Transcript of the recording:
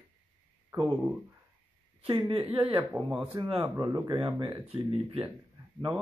ကို အခြေအနေအရပ်ရပ်ပေါ်မှာ စဉ်းစားပြီးတော့ လုပ်ကိုင်ရမယ့်အခြေအနေဖြစ်နေတယ်နော်။